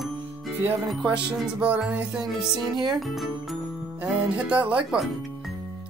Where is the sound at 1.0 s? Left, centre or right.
Centre.